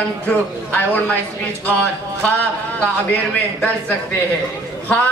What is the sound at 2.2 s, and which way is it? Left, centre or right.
Speech, centre.